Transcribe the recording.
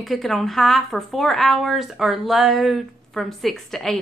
Cook it on high for 4 hours or low from 6 to 8